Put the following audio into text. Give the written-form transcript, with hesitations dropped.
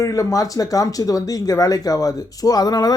மார்ச்சில் காமிச்சது வந்து இங்கே வேலைக்கு ஆகாது. ஸோ அதனால தான்.